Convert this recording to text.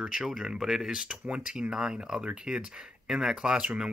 Children, but it is 29 other kids in that classroom. And